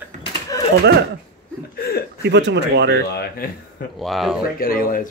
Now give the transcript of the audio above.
Hold that. He put too much water. Wow. Get Eli's.